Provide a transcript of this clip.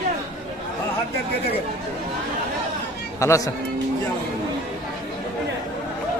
ভালো আছে।